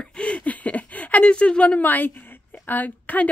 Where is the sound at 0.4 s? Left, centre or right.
Left.